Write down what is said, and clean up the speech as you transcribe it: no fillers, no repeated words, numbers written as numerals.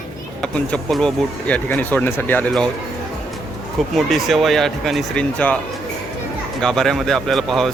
आपण चप्पल व बूट या ठिकाणी सोडण्यासाठी आलेलो आहोत. खूप मोठी सेवा या ठिकाणी श्रींच्या गाभाऱ्यामध्ये आपल्याला पाहावं.